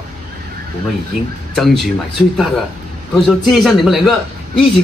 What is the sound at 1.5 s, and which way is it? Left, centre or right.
A man's voice, centre.